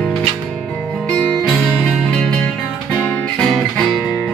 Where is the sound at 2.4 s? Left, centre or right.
Left.